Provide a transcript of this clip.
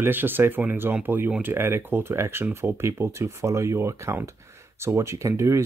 Let's just say, for an example, you want to add a call to action for people to follow your account. So what you can do is